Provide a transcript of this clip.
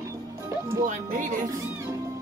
Well, I made it.